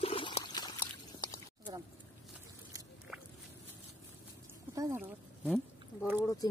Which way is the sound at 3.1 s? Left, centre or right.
Centre.